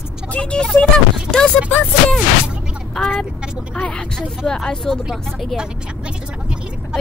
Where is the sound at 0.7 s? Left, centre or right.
Centre.